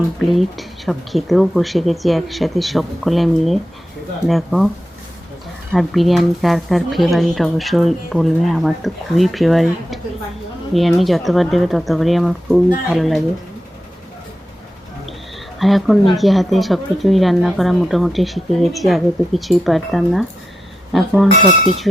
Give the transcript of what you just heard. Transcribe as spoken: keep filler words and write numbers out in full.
Complete, সব খেতেও বসে গেছি একসাথে সকলে মিলে। দেখো, আর বিরিয়ানি কার কার ফেভারিট অবশ্যই বলবে, আমার তো খুবই ফেভারিট। বিরিয়ানি যতবার দেবে ততবারই আমার খুবই ভালো লাগে। আর এখন নিজে হাতে সব কিছুই রান্না করা মোটামুটি শিখে গেছি, আগে তো কিছুই পারতাম না, এখন সব কিছু।